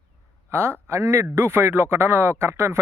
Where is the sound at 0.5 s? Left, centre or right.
Right.